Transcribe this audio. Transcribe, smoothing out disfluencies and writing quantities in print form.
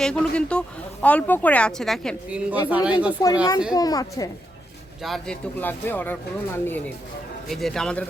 এগুলো কিন্তু অল্প করে আছে দেখেন, 3 গজ, 2.5 এগুলো কিন্তু গজ করে আছে। পরিমাণ কম আছে। যার যেটুক লাগবে অর্ডার করুন আর নিয়ে নিন। এই যে এটা আমাদের।